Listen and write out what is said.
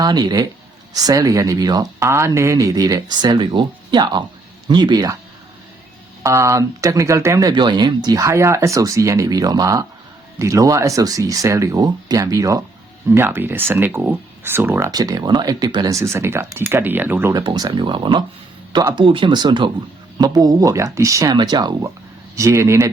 နေတဲ့ cell တွေကနေပြီးတော့အားနည်းနေသေးတဲ့ cell တွေကိုမျှအောင်ညှိပေးတာ။အာ technical term နဲ့ပြောရင်ဒီ higher SOC ကနေပြီးတော့မှဒီ lower SOC cell တွေကိုပြန်ပြီးတော့မျှပေးတဲ့စနစ်ကိုဆိုလိုတာဖြစ်တယ်ပေါ့နော်။ Active balancing စနစ်ကဒီကတ်တွေရဲ့လုံးလုံးတဲ့ပုံစံမျိုးပါပေါ့နော်သူကအပိုအဖြစ်မစွန့်ထုတ်ဘူး၊မပိုဘူးပေါ့ဗျာ။ဒီလျှံမကျဘူးပေါ့။ရေအနေနဲ့။